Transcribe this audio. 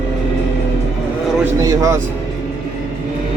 Ручний газ.